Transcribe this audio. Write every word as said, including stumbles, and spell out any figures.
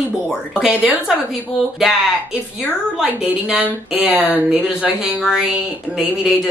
Bored. Okay, they're the type of people that if you're like dating them and maybe the sex ain't right, maybe they just